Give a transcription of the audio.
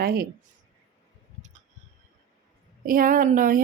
आहे. ह्या.